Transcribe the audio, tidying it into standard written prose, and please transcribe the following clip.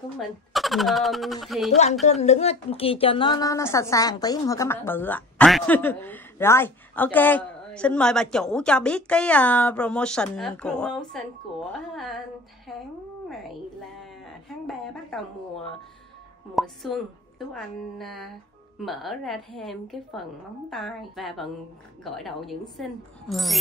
Của mình. Thì Tú Anh đứng ở kia cho nó xa xa một tí thôi, cái mặt bự ạ. Rồi, ok. Xin mời bà chủ cho biết cái promotion của Promotion của tháng này là tháng 3, bắt đầu mùa mùa xuân. Tú Anh mở ra thêm cái phần móng tay và phần gội đầu dưỡng sinh.